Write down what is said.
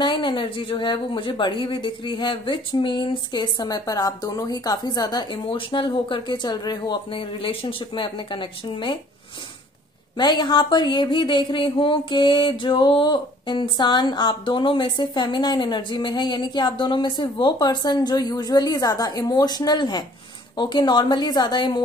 Energy जो है वो मुझे बढ़ी हुई दिख रही है, which means के इस समय पर आप दोनों ही काफी ज्यादा इमोशनल होकर के चल रहे हो अपने रिलेशनशिप में, अपने कनेक्शन में। मैं यहाँ पर ये भी देख रही हूँ कि जो इंसान आप दोनों में से फेमिनाइन एनर्जी में है, यानी कि आप दोनों में से वो पर्सन जो यूजुअली ज्यादा इमोशनल है, ओके, नॉर्मली ज्यादा।